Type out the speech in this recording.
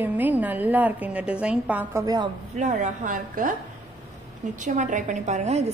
நல்லா இருக்குது. இந்த டிசைன் பார்க்கவே அவ்வளோ அழகாக இருக்குது. நிச்சயமாக ட்ரை பண்ணி பாருங்கள். இது.